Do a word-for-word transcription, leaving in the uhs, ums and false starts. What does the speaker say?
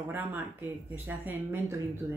Programa que, que se hace en Mentoring to the